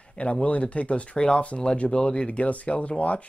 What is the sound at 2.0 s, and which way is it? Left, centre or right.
Speech, left.